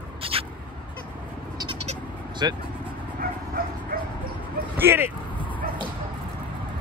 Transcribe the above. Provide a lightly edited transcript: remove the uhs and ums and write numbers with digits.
Sit. Get it!